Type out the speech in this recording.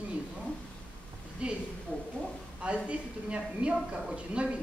Снизу, здесь сбоку, а здесь вот у меня мелко очень, но видно.